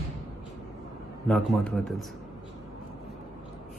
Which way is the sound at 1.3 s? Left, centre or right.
Centre.